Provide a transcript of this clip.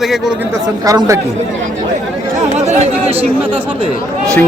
দেখে গরু কিনতেছেন, কারণটা কি? আমাদের এদিকে শিংমাথা চলে। শিং।